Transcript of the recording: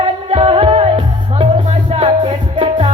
যায় মাগুর মাছা কেটকেটা।